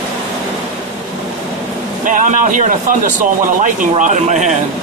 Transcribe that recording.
Man, I'm out here in a thunderstorm with a lightning rod in my hand.